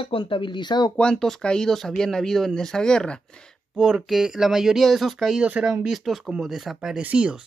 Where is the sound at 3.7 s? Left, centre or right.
Centre.